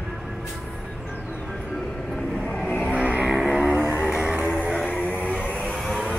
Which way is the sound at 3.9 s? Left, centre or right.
Left.